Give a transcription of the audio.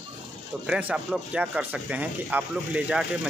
तो फ्रेंड्स आप लोग क्या कर सकते हैं कि आप लोग ले जाके।